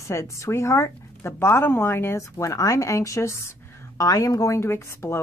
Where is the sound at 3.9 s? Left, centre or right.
Left.